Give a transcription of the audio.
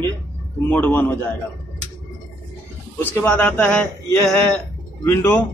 तो मोड 1 हो जाएगा। उसके बाद आता है, यह है विंडो।